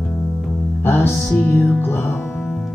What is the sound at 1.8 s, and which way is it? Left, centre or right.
Music, left.